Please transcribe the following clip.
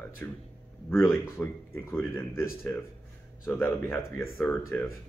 To really include it in this TIF. So that'll have to be a third TIF.